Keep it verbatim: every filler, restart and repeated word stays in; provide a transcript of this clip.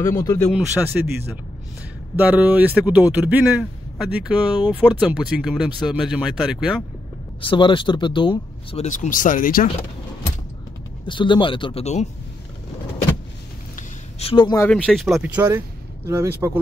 Avem motor de unu șase diesel. Dar este cu două turbine, adică o forțăm puțin când vrem să mergem mai tare cu ea. Să vă arăt și torpedoul, să vedeți cum sare de aici. Destul de mare torpedoul. Și loc mai avem și aici pe la picioare. Deci mai avem și pe acolo.